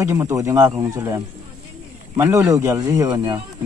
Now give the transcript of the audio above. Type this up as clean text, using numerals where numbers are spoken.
Kimuto dinga kahung chu le. Man lou lou gel ji hi o nia.